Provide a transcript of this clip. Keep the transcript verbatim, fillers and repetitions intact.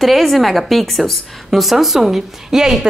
treze megapixels no Samsung. E aí,